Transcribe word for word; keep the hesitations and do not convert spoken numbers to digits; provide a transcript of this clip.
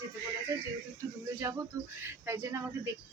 যেতে বলেছে, যেহেতু একটু দূরে যাবো তো তাই জন্য আমাকে দেখতে।